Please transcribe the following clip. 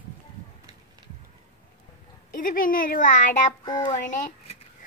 ഇത് പിന്നെ ഒരു വാടാപ്പൂവാണ്.